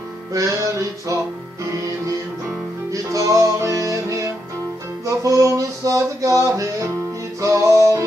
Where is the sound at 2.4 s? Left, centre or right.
Right.